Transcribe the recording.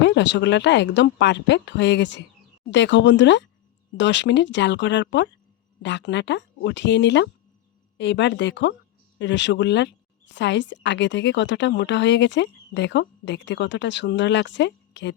রসগোল্লাটা একদম পারফেক্ট হয়ে গেছে। দেখো বন্ধুরা, 10 মিনিট জাল করার পর ঢাকনাটা উঠিয়ে নিলাম। এইবার দেখো রসগোল্লার সাইজ আগে থেকে কতটা মোটা হয়ে গেছে। দেখো দেখতে কতটা সুন্দর লাগছে, খেতে।